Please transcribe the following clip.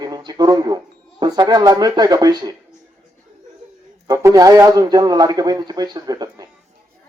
भगिनींची करून घेऊ. पण सगळ्यांना मिळतंय का पैसे? का कुणी आहे अजून ज्यांना लाडक्या बहिणीचे पैसेच भेटत नाही?